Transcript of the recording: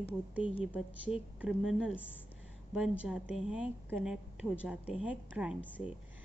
होते ये बच्चे क्रिमिनल्स बन जाते हैं, कनेक्ट हो जाते हैं क्राइम से।